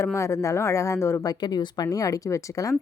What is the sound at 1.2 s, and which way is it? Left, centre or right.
Speech, left.